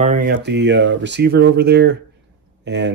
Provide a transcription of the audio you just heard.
Firing up the receiver over there and